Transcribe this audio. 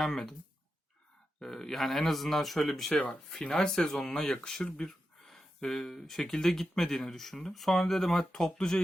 Beğenmedim. Yani en azından şöyle bir şey var. Final sezonuna yakışır bir şekilde gitmediğini düşündüm. Sonra dedim hadi topluca.